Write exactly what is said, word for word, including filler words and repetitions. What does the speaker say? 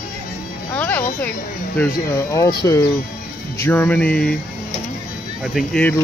I don't know. We'll see. There's uh, also Germany, I think Italy.